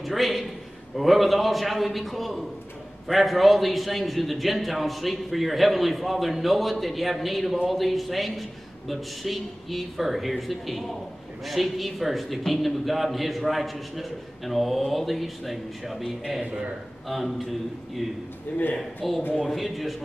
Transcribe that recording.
Drink, or wherewithal shall we be clothed? For after all these things do the Gentiles seek, for your heavenly Father knoweth that ye have need of all these things. But seek ye first. Here's the key. Amen. Seek ye first the kingdom of God and his righteousness, and all these things shall be added unto you. Amen. Oh boy, if you just